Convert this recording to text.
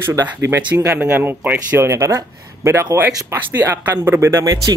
Sudah dimatchingkan dengan coaxialnya, karena beda coax pasti akan berbeda matching.